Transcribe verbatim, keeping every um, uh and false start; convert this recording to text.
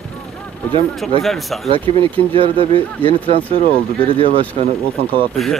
Hocam Çok güzel bir saha. Rakibin ikinci yarıda bir yeni transferi oldu. Belediye Başkanı Volkan Kavaklıcı.